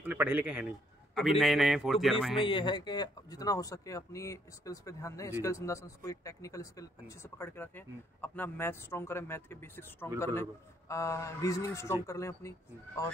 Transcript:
इतने पढ़े लिखे हैं नहीं, अभी नए नए फोर्थ ईयर में ये है कि जितना हो सके अपनी स्किल्स पे ध्यान दें। Skills in the sense कोई टेक्निकल स्किल अच्छे से पकड़ के रखें, अपना मैथ स्ट्रॉन्ग करें, मैथ के बेसिक स्ट्रॉन्ग कर लें, रीजनिंग स्ट्रॉन्ग कर लें अपनी, और।